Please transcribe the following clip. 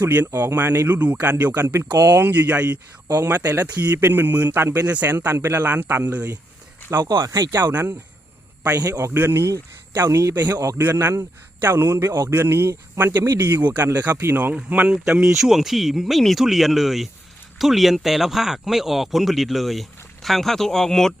ทุเรียนออกมาในฤดูกาลเดียวกันเป็นกองใหญ่ๆ ออกมาแต่ละทีเป็นหมื่นๆตันเป็นแสนๆตันเป็นล้านตันเลย เราก็ให้เจ้านั้น ไปให้ออกเดือนนี้ เจ้านี้ไปให้ออกเดือนนั้น เจ้านู้นไปออกเดือนนี้ มันจะไม่ดีกว่ากันเลยครับพี่น้อง มันจะมีช่วงที่ไม่มีทุเรียนเลย ทุเรียนแต่ละภาคไม่ออกผลผลิตเลย ทางภาคตะวันออกหมด